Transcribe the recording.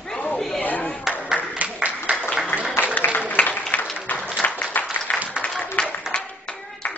Christian.